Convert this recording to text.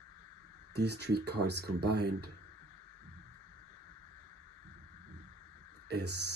These three cards combined is